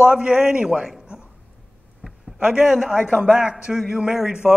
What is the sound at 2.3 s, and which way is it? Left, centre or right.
A man's voice, centre.